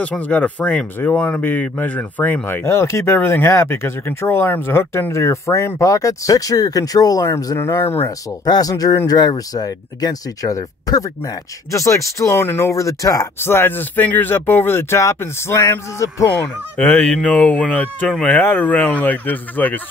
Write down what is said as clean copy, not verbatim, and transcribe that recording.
This one's got a frame, so you want to be measuring frame height. That'll keep everything happy because your control arms are hooked into your frame pockets. Picture your control arms in an arm wrestle. Passenger and driver's side against each other. Perfect match. Just like Stallone and Over the Top. Slides his fingers up over the top and slams his opponent. Hey, you know, when I turn my hat around like this, it's like a